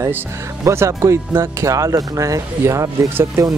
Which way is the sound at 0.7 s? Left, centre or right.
Right.